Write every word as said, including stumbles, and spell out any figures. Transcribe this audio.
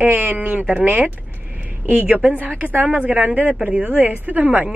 En internet y yo pensaba que estaba más grande, de perdido de este tamaño.